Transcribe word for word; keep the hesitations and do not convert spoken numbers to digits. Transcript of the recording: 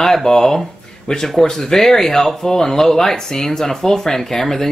Eyeball, which of course is very helpful in low light scenes on a full frame camera. Then